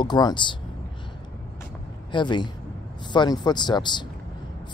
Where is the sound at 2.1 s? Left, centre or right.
Centre.